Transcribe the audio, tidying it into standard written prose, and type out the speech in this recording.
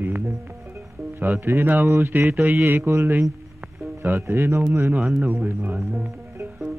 ነው? ሳትናው እስቲ ጠይቁልኝ፣ ሳትናው ምኗን ነው ምኗን ነው?